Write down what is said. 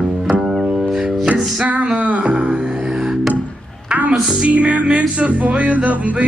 Yes, I'm a cement mixer for your loving, baby.